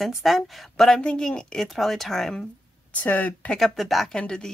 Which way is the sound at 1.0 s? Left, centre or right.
Centre.